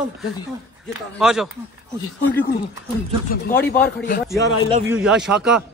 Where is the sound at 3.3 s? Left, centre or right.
Left.